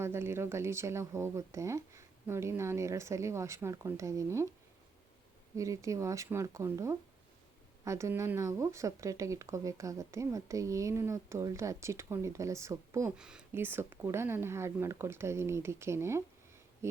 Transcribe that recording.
ಅದರಲ್ಲಿರೋ ಗಲೀಜೆಲ್ಲ ಹೋಗುತ್ತೆ. ನೋಡಿ, ನಾನು 2 ಸಲ ವಾಶ್ ಮಾಡ್ಕೊತಾ ಇದ್ದೀನಿ. ಈ ರೀತಿ ವಾಶ್ ಮಾಡಿಕೊಂಡು ಅದನ್ನು ನಾವು ಸಪ್ರೇಟಾಗಿ ಇಟ್ಕೋಬೇಕಾಗತ್ತೆ. ಮತ್ತು ಏನು ನಾವು ತೊಳೆದು ಹಚ್ಚಿಟ್ಕೊಂಡಿದ್ವಲ್ಲ ಸೊಪ್ಪು, ಈ ಸೊಪ್ಪು ಕೂಡ ನಾನು ಆ್ಯಡ್ ಮಾಡ್ಕೊಳ್ತಾ ಇದ್ದೀನಿ ಇದಕ್ಕೇ.